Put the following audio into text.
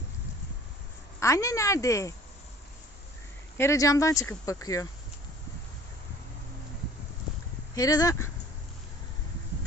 Anne nerede? Hera camdan çıkıp bakıyor. Hera da.